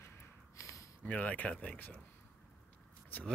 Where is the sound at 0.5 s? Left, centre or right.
Left.